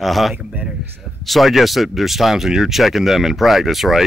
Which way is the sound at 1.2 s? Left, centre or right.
Centre.